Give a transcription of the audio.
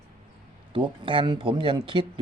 ตัวกันผมยังคิด